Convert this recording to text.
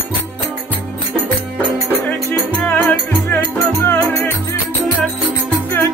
Ekinler bize kadar, ekinler bize.